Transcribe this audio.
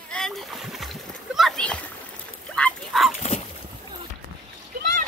And come on, Timo. Come on, Timo. Come on.